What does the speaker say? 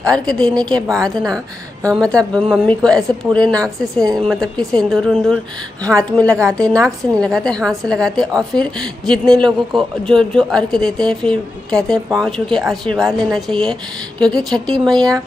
अर्घ देने के बाद ना मतलब मम्मी को ऐसे पूरे नाक से मतलब कि सिंदूर उंदूर हाथ में लगाते, नाक से नहीं लगाते, हाथ से लगाते। और फिर जितने लोगों को जो जो अर्घ देते हैं फिर कहते हैं पाँव छू के आशीर्वाद लेना चाहिए, क्योंकि छठी मैया।